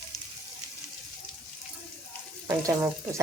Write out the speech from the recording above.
కొంచెం ఉప్పు.